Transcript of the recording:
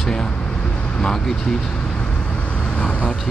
Margit Apartit.